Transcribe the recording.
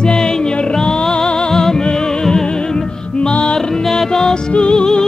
Zijn je ramen, maar net als toen.